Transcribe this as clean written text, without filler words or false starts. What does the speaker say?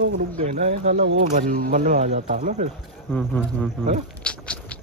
लोग रुक गए ना, ये साला वो मन में आ जाता है ना फिर।